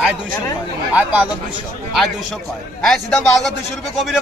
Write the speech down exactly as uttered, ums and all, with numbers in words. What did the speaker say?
আয় দুইশো কয়, আয় পাঁচ হাজার দুইশো, আয় দুইশো কয়, হ্যাঁ সিদ্ধান্ত পাঁচ হাজার দুইশো রুপিয়া কবিরে।